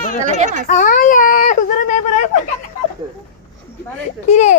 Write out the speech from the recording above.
Tilapia মাছ। আয় আয়, হুজুরে মেয়ে পড়ে। কি রে?